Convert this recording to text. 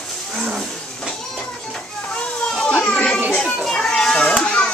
Huh?